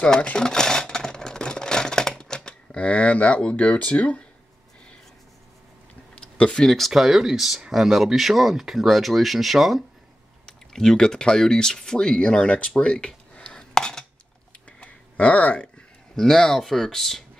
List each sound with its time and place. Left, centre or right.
0.0 s typewriter: left
6.1 s a sound: left
6.6 s speech: centre
6.9 s speech: centre
10.4 s speech: centre
14.8 s a sound: left
16.2 s speech: centre